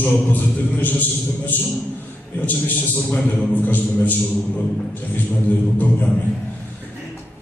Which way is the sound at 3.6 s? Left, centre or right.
Left.